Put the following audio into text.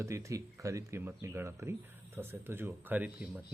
પદ્ધતિથી ખરીદ કિંમતની ગણતરી થશે. તો જુઓ, ખરીદ કિંમત.